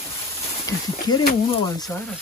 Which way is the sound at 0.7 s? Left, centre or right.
Centre.